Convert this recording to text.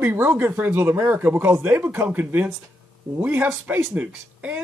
Be real good friends with America because they become convinced we have space nukes. And